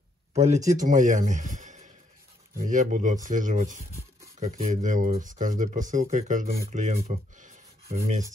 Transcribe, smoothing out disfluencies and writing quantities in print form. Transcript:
Полетит в Майами. Я буду отслеживать, как я и делаю с каждой посылкой, каждому клиенту вместе.